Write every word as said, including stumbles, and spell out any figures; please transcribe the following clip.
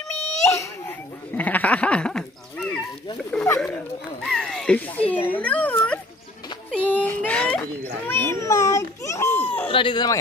ସିନ୍ଦୁର ସିନ୍ଦୁର ମୁଇଁ ମାଗିମି।